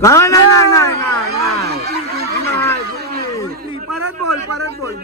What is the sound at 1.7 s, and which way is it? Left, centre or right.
Chatter, right.